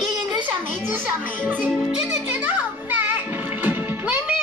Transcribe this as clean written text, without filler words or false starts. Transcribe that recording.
别人都小梅子小梅子，真的觉得好烦。妹妹。